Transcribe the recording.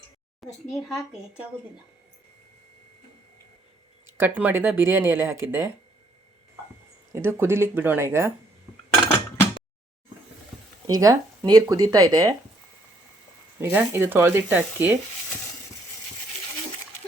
ಅಷ್ಟು ನೀರು ಹಾಕಿ, ಹೆಚ್ಚಾಗೋದಿಲ್ಲ. ಕಟ್ ಮಾಡಿದ ಬಿರಿಯಾನಿ ಎಲೆ ಹಾಕಿದ್ದೆ. ಇದು ಕುದಿಲಿಕ್ಕೆ ಬಿಡೋಣ ಈಗ. ಈಗ ನೀರು ಕುದೀತಾ ಇದೆ. ಈಗ ಇದು ತೊಳೆದಿಟ್ಟ ಅಕ್ಕಿ.